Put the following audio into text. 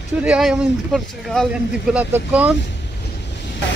Today I am in Portugal in the Vila do Conde.